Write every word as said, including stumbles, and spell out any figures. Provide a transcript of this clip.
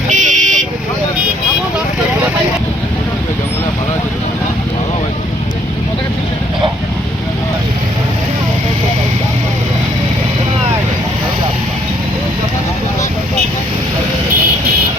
জঙ্গলে ভালো আছে।